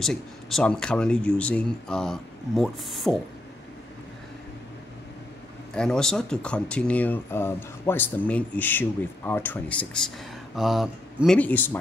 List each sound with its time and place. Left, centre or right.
0.0 s speech: centre
5.8 s speech: centre